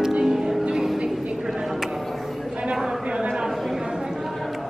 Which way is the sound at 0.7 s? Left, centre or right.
Centre.